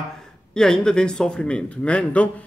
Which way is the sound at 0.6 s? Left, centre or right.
Centre.